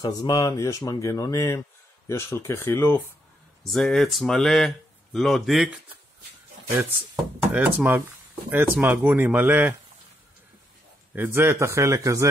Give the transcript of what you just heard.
הזמן, יש מנגנונים, יש חלקי חילוף, זה עץ מלא, לא דיקט, עץ מהגוני מלא. את זה, את החלק הזה.